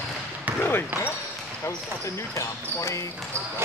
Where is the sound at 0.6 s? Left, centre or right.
Left.